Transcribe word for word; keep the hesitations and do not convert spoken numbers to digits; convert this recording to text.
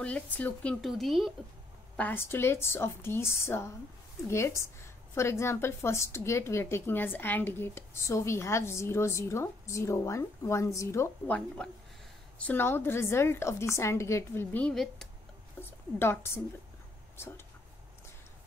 Let's look into the postulates of these uh, gates. For example, first gate we are taking as AND gate. So we have zero zero zero one one zero one one. So now the result of this AND gate will be with dot symbol. Sorry.